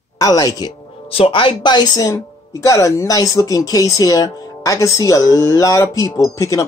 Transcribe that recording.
I like it. So iBaison, you got a nice looking case here. I can see a lot of people picking up